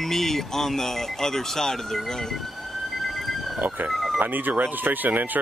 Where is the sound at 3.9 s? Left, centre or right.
Centre.